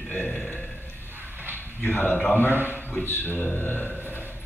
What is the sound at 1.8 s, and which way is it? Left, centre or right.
Speech, left.